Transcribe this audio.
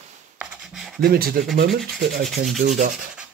Limited at the moment, but I can build up.